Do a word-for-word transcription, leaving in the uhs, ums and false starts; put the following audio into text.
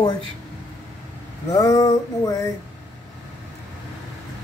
It's floating away.